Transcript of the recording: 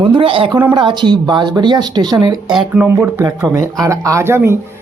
বন্ধুরা, এখন আমরা আছি বাঁশবেড়িয়া স্টেশনের 1 নম্বর প্ল্যাটফর্মে। আর আজ আমি